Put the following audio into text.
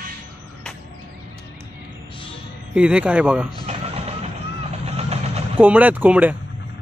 इथे काय बघा, कोंबड्या आहेत, कोंबड्या.